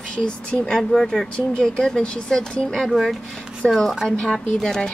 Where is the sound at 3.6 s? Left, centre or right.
Left.